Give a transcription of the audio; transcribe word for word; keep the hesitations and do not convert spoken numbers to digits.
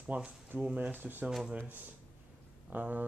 Wants dual master cylinders. Um,